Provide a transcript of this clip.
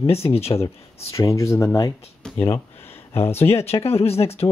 Missing each other. Strangers in the night, you know? So yeah, check out Who's Next Door.